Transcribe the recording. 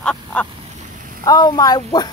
Oh my word.